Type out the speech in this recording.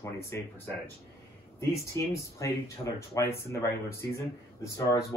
Save percentage. These teams played each other twice in the regular season. The Stars